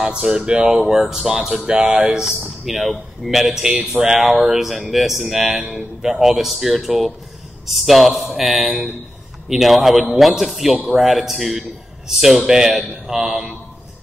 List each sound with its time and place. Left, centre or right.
0.0 s speech: centre
0.7 s speech: centre